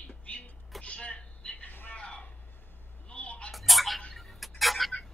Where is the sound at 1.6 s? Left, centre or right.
Left.